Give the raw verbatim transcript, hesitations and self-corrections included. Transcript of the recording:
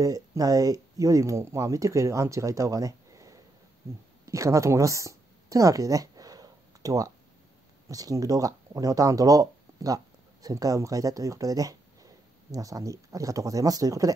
ないよりも、まあ見てくれるアンチがいた方がね、うん、いいかなと思います。というわけでね、今日は、ムシキング動画、俺のターンドローがせんかいを迎えたということでね、皆さんにありがとうございますということで。